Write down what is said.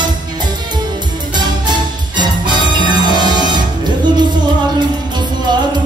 Эх, дусларым, дусларым,